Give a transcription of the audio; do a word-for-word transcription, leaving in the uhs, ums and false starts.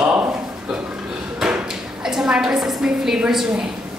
अच्छा, हमारे पास इसमें फ्लेवर्स जो हैं।